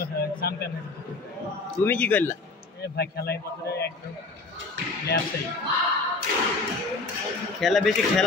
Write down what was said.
Champion হয়েছে। তুমি কি করলা? এ ভাই, খেলায় বছরে একদম ল্যাপটাই। খেলা বেশি খেলা।